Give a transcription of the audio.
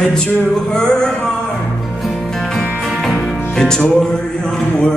Through her heart, it tore her young world.